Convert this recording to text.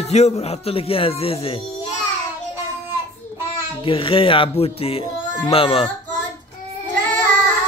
يوتيوب نحط لك إياها زيزي. قغي عبوتي ماما.